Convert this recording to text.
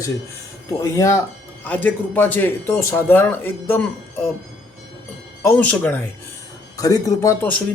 છે. તો અહીંયા આ જે કૃપા છે એ તો સાધારણ એકદમ અંશ ગણાય. ખરી કૃપા તો શ્રી